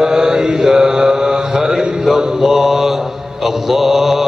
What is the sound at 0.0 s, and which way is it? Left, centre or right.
Mantra, right.